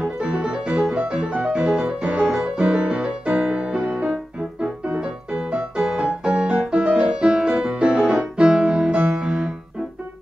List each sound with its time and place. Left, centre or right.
0.0 s music: centre
1.6 s piano: centre
1.9 s music: centre
5.8 s piano: centre
6.6 s music: right